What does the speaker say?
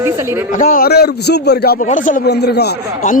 அக்கா வரவேற்பு சூப்பர் இருக்கா. அப்போ கொடசலப்பு வந்திருக்கோம்.